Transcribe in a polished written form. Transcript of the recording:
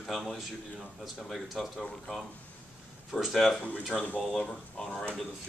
Penalties, you know, that's going to make it tough to overcome. First half, we turned the ball over on our end of the field.